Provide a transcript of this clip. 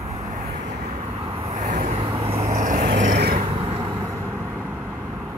(no speech)